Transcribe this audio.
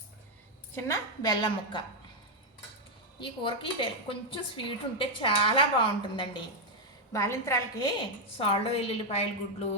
చిన్న బెల్లం ముక్క. ఈ కూరకి కొంచెం స్వీట్ ఉంటే చాలా బాగుంటుందండి. బాలింతరాలకి సాల్ట్, వెల్లుల్లిపాయలు గుడ్లు.